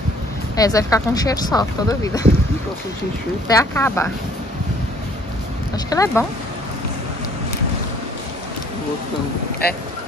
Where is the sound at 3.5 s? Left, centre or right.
Centre.